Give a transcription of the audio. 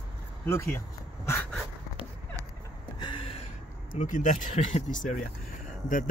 Look here. Look in that area, this area. The